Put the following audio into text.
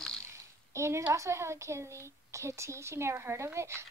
And there's also Hello Kitty. She never heard of it.